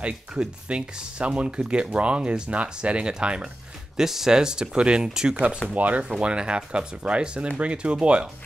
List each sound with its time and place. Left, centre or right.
0.0 s speech: right
3.9 s speech: centre
5.8 s speech: right
6.2 s speech: right